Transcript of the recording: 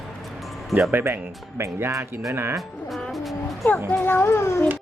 เดี๋ยวไปแบ่งย่ากินด้วยนะ อยากไปแล้ว